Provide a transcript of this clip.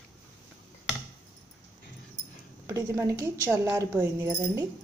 ఇప్పుడు ఇది మనకి చల్లారిపోయింది కదండి.